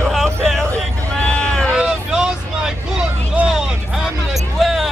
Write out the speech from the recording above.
How fairly glares! How does my good Lord Hamlet wear?